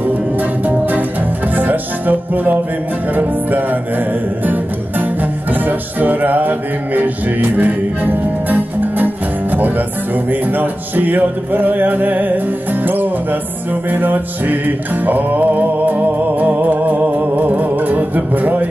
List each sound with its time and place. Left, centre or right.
0.0 s music: right